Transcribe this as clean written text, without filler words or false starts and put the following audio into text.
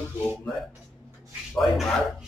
Jogo, né? Só a imagem.